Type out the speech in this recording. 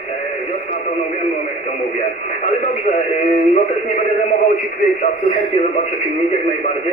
Wiosna pełną gębą, jak to mówię. Ale dobrze, no też nie będę zajmował Ci tutaj czasu, chętnie zobaczę filmik jak najbardziej.